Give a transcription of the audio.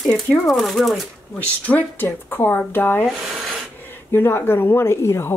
If you're on a really restrictive carb diet, you're not going to want to eat a whole